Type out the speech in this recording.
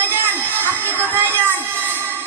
যান, আপনি কোথায় যান?